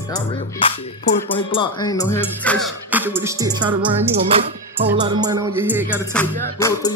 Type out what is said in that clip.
Y'all real with this shit. Pull up on your block, ain't no hesitation. Hit you with the stick, try to run, you gon' make it. Whole lot of money on your head, gotta take it. Roll through.